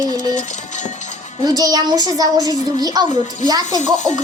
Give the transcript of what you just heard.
Ludzie, ja muszę założyć drugi ogród. Ja tego ogrodu.